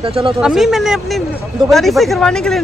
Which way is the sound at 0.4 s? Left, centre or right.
Centre.